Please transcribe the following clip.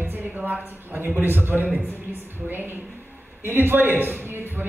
Цели галактики Они были сотворены. Са били сътворени. Или Творец. Или Творец.